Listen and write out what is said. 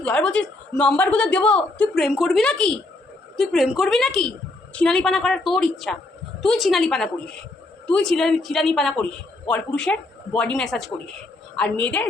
আর বলছিস নম্বরগুলো দেবো, তুই প্রেম করবি নাকি? তুই প্রেম করবি নাকি? ছিনালিপানা করার তোর ইচ্ছা, তুই ছিনালিপানা করিস, তুই ছিনালিপানা করিস, পরপুরুষের বডি ম্যাসাজ করিস, আর মেয়েদের।